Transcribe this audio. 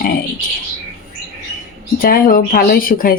এই যাই হোক, ভালোই শুকাইছে।